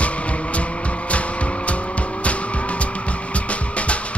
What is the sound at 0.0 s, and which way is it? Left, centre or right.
Music, left.